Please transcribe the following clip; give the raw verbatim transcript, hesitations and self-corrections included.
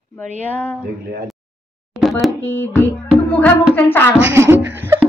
बढ़िया। देख ले। बटी भी तू मुखा मुख चार हो।